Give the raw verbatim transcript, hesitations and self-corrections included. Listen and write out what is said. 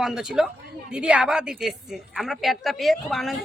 বন্ধ ছিল, দিদি আবার দিতে এসছে। আমরা প্যাডটা পেয়ে খুব আনন্দ।